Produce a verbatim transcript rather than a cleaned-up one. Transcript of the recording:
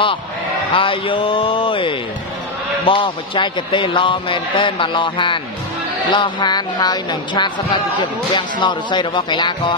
អាយយបោះបច្ចេកទេសល្អមែនទែនបាទឡហានឡហានហើយនឹងឆាតសត្វជាទំពាំងស្នងឫស្សីរបស់កីឡាករ។